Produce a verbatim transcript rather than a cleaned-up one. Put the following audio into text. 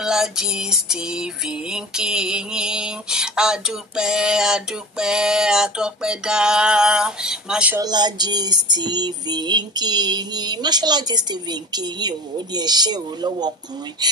Gist T V ń kí yín, adúpẹ́, adúpẹ́, atọ́pẹ́dá. Mashola Gist T V ń kí yín, Mashola Gist T V ń kí yín o. Ó ní ẹ ṣé o lọ́wọ́ ọkùnrin.